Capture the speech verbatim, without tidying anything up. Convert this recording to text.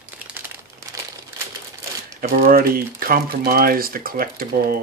I've already compromised the collectible.